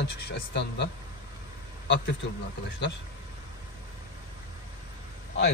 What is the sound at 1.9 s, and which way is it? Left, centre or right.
Speech, left.